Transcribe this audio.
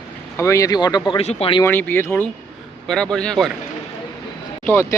હવે અહીંયાથી ઓટો પકડીશું, પાણી વાણી પીએ થોડું, બરાબર છે. પર તો અત્યારે.